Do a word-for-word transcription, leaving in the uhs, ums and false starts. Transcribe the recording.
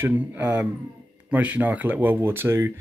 Um, most of you know I collect World War Two.